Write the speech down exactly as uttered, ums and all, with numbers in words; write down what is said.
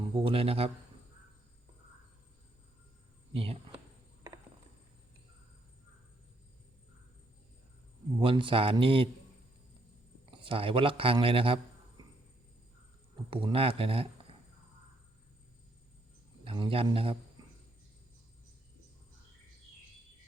มบูรณ์เลยนะครับ นี่ฮะ มวลสารนี่ สายวัดระฆังเลยนะครับ หลวงปู่นาคเลยนะฮะ หลังยันนะครับ